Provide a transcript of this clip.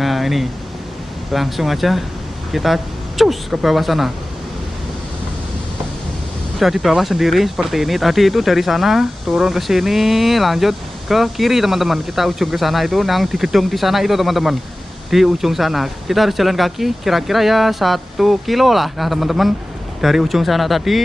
Nah, ini langsung aja kita cus ke bawah sana. Sudah di bawah sendiri seperti ini. Tadi itu dari sana turun ke sini, lanjut ke kiri teman-teman. Kita ujung ke sana itu, yang di gedung di sana itu teman-teman. Di ujung sana. Kita harus jalan kaki kira-kira ya 1 kilo lah. Nah teman-teman, dari ujung sana tadi.